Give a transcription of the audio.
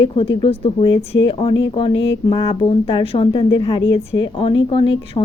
ক্ষতিগ্রস্ত হয়েছে, অনেক অনেক মা বোন তার সন্তানদের হারিয়েছে, অনেক অনেক।